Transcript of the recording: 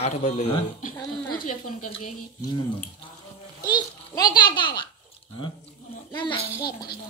8 बजे। पूछ ले फोन करके कि। हाँ?